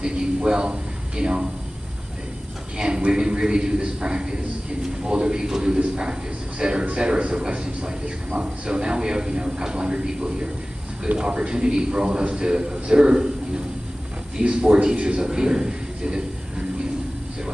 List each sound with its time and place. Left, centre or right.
0.0 s a sound: right
2.8 s a man's voice: centre
14.4 s a man's voice: right